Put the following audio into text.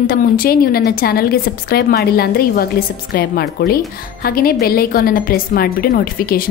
ಮುಂಚೆ ನೀವು ನನ್ನ ಚಾನಲ್ಗೆ ಸಬ್ಸ್ಕ್ರೈಬ್ ಮಾಡಿಲ್ಲ ಅಂದರೆ ಇವಾಗಲೇ ಸಬ್ಸ್ಕ್ರೈಬ್ ಮಾಡ್ಕೊಳ್ಳಿ. ಹಾಗೆಯೇ ಬೆಲ್ ಐಕಾನನ್ನು ಪ್ರೆಸ್ ಮಾಡಿಬಿಟ್ಟು ನೋಟಿಫಿಕೇಶನ್.